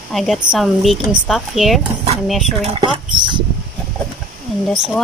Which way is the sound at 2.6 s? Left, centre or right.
Right.